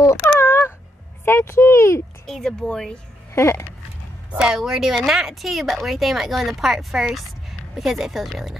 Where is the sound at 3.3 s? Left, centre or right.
Left.